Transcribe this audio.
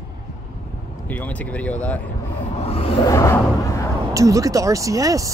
Here, you want me to take a video of that? Dude, look at the RCS.